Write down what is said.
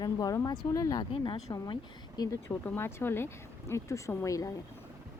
কারণ বড় মাছ হলে লাগে না সময়, কিন্তু ছোট মাছ হলে একটু সময় লাগে।